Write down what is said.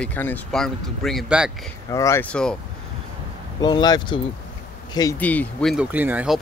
He kind of inspired me to bring it back. All right, so long life to KD Window Cleaner. I hope.